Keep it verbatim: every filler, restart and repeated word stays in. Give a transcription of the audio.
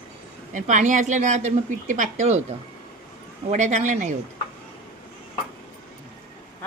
आणि पाणी असलं ना तर मग पीठ ते पातळ होतं, वड्या चांगल्या नाही होत.